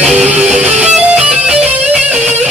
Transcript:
(no speech)